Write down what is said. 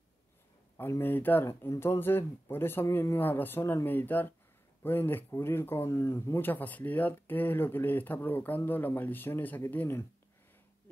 Al meditar, entonces, por esa misma razón, al meditar, pueden descubrir con mucha facilidad qué es lo que les está provocando la maldición esa que tienen.